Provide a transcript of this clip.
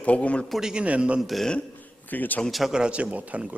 복음을 뿌리긴 했는데 그게 정착을 하지 못한 거예요.